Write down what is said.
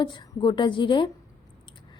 গোটা জিরে।